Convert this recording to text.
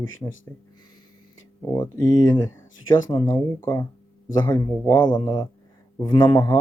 Сущностей. От. І сучасна наука загальмувала в намаганні.